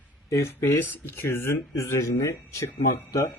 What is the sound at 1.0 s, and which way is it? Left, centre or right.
Speech, left.